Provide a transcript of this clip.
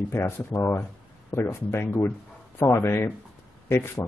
Power supply that I got from Banggood, 5 amp, excellent.